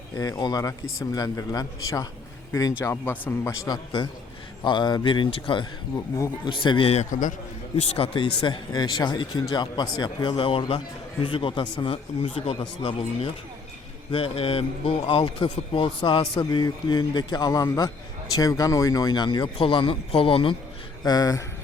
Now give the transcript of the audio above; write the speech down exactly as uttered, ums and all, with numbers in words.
E, olarak isimlendirilen Şah birinci. Abbas'ın başlattığı a- birinci ka- bu, bu seviyeye kadar, üst katı ise e, Şah ikinci. Abbas yapıyor ve orada müzik odasını müzik odası da bulunuyor. Ve e, bu altı futbol sahası büyüklüğündeki alanda çevgan oyunu oynanıyor. Polonun, Polo'nun e,